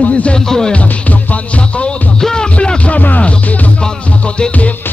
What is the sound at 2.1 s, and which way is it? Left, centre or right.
Music, centre.